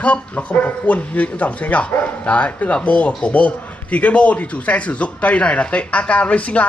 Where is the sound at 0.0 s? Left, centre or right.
Left.